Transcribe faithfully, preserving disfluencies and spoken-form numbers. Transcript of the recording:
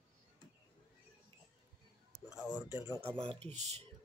Naka-order ng kamatis.